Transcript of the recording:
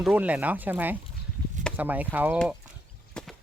รุ่นแหละเนาะใช่ไหม สมัยเขา